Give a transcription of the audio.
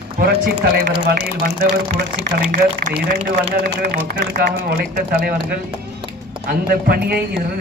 புரட்சி தலைவர் வழியில் வந்தவர் புரட்சி கலைஞர். இந்த இரண்டு வள்ளல்களுமே மக்களுக்காக உழைத்த தலைவர்கள். அந்த பணியை